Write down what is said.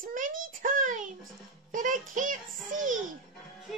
Many times that I can't see.